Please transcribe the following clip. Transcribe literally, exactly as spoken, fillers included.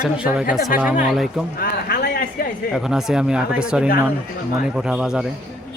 সবাইকে আসসালামু আলাইকুম। এখন আছি আমি আকটেশ্বর ইউনিয়ন মণিকোঠা বাজারে।